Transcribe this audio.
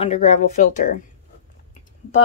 Undergravel filter.